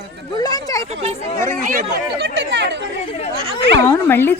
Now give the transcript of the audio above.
పామును మళ్ళీ.